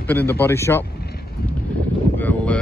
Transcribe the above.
Been in the body shop. They'll